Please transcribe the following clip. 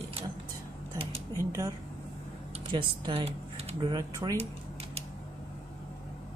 And type enter. Just type directory.